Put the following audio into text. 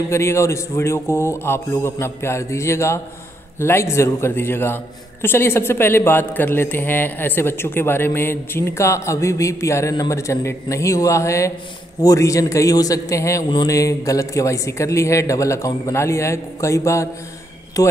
करिएगा और इस वीडियो को आप लोग अपना प्यार दीजिएगा, लाइक ज़रूर कर दीजिएगा। तो चलिए सबसे पहले बात कर लेते हैं ऐसे बच्चों के बारे में जिनका अभी भी PRN number generate नहीं हुआ है। वो रीज़न कई हो सकते हैं, उन्होंने गलत KYC कर ली है, डबल अकाउंट बना लिया है कई बार। तो।